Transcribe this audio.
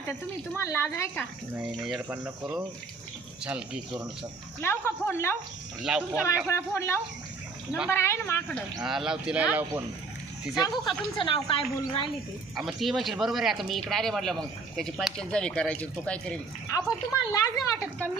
तर तुम्हाला लाज आहे का? नाही नाही, येडपण नको करू. चल की करून चल. लाव का फोन? लाव. तुमच्या लाव फोन लाव. बायकोला फोन लाव. नंबर आहे ना माकडं. हा, लाव तिला, लाव फोन तिचे. सांगू का तुमचं नाव काय बोलून राहिले ते? हा, मग ती म्हणशील बरोबर आहे. आता मी इकडे आले म्हटलं, मग त्याची पंचायत झाली करायची, तू काय करेल? आपण तुम्हाला लाज नाही वाटत का? मी?